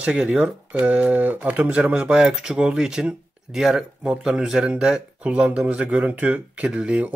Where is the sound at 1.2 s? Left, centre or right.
Right.